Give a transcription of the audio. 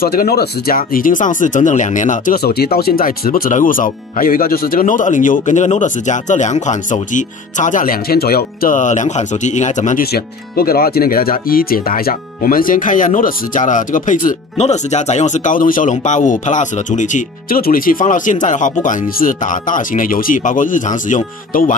说这个 Note 10加已经上市整整2年了，这个手机到现在值不值得入手？还有一个就是这个 Note 20U 跟这个 Note 10加这两款手机差价2000左右，这两款手机应该怎么样去选？这个的话，今天给大家一一解答一下。我们先看一下 Note 10加的这个配置。Note 10加采用是高通骁龙855 Plus 的处理器，这个处理器放到现在的话，不管你是打大型的游戏，包括日常使用，都完。